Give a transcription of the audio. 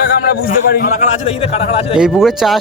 আমরা বুঝতে পারি। এই পুকুরে চাষ।